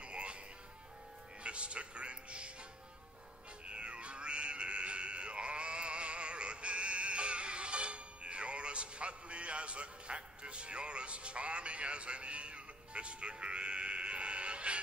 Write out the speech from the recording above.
One, Mr. Grinch, you really are a heel. You're as cuddly as a cactus, you're as charming as an eel, Mr. Grinch.